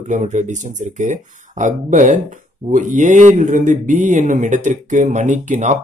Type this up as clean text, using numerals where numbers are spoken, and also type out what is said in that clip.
Kilometre distance இருக்கு. Akbar ஏயிலிருந்து B என்னும் இடத்திற்கு மணிக்கு